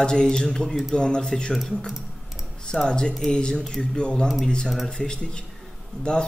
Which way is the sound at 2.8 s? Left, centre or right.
Centre.